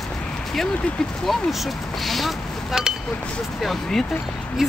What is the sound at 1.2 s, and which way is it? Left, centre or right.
Speech, centre.